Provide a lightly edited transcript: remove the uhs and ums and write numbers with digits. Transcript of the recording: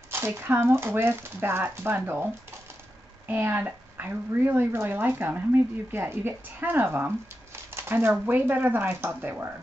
They come with that bundle, and I really, really like them. How many do you get? You get 10 of them, and they're way better than I thought they were.